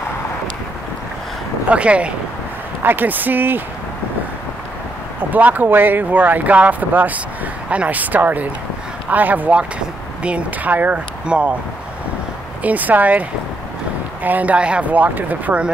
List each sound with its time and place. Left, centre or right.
1.7 s speech: right
2.8 s speech: right
5.3 s speech: right
12.6 s speech: right
14.2 s speech: right